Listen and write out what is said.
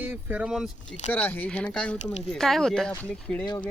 फेरोमॉन sticker आहे, ह्यानं काय होतं माहिती? काय होतं? आपले किडे वगैरे.